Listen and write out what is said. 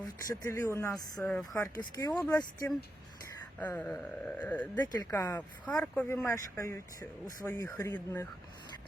Вчителі у нас в Харківській області, декілька в Харкові мешкають у своїх рідних.